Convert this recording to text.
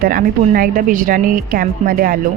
तर आम्ही पुन्हा एकदा बिजरानी कॅम्पमध्ये आलो.